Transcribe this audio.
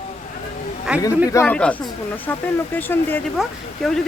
একদমই কোয়ালিটি সম্পূর্ণ। শপের লোকেশন দিয়ে দিব, কেউ যদি।